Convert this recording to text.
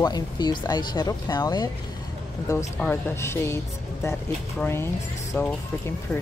Infused eyeshadow palette. Those are the shades that it brings. So freaking pretty.